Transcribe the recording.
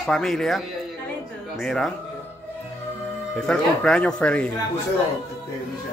Familia. Mira. Este es el cumpleaños feliz.